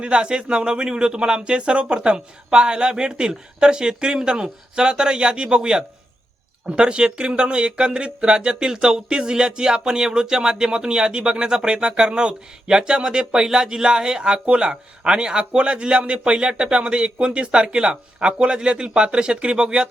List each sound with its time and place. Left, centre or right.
0.0 s speech: right